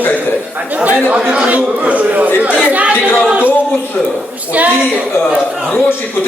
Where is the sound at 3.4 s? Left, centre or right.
Left.